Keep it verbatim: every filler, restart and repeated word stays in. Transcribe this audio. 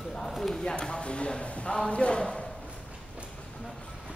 不一样哈。不一样。好，我们就。